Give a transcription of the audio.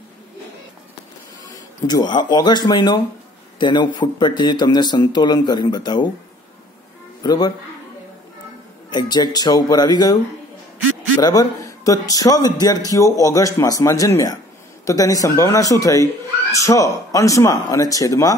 જો આ ઓગસ્ટ મહિનો, તેને હું ફૂટપટ્ટીથી તમને સંતુલન કરીને બતાવું, બરોબર? એક્ઝેક્ટ 6 ઉપર આવી ગયું, બરાબર? તો 6 વિદ્યાર્થીઓ ઓગસ્ટ માસમાં જન્મ્યા, તો તેની સંભાવના શું થઈ? 6 અંશમાં અને છેદમાં.